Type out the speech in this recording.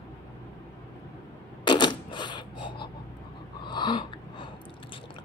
(no speech)